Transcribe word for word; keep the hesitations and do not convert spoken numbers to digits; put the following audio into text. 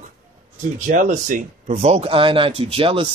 To jealousy, provoke I and I to jealousy.